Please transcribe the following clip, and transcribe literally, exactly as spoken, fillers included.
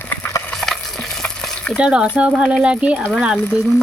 এটা রসাও ভালো লাগে, আবার আলু বেগুন।